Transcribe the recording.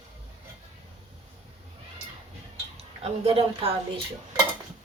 આમ ગરમ થવા દઈશું.